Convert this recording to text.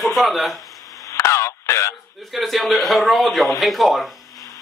Fortfarande? Ja, det gör jag. Nu ska du se om du hör radion. Häng kvar.